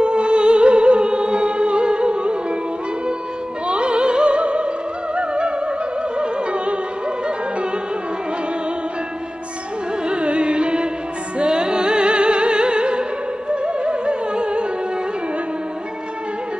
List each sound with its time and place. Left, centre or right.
0.0 s music: right
3.6 s opera: right
5.1 s music: right
10.0 s music: right